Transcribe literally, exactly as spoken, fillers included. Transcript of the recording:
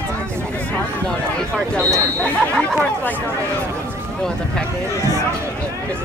No, no, we parked down there. We parked like over there. No, at the Pagnani's.